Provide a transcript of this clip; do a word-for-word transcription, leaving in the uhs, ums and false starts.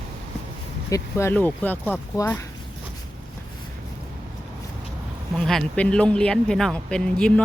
เฮ็ดเพื่อลูกเพื่อครอบครัว หมองหันเป็นโรงเรียนพี่น้องเป็นยิม